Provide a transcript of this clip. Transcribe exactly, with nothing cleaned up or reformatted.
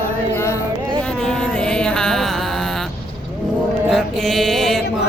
રે આ કે.